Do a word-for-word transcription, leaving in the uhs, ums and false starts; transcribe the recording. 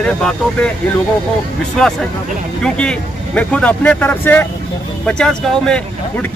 मेरे बातों पे ये लोगों को विश्वास है, क्योंकि मैं खुद अपने तरफ से पचास गांव में।